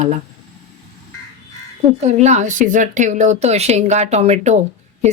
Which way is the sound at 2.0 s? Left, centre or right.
Right.